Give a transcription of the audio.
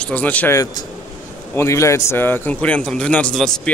Что означает, он является конкурентом 1225.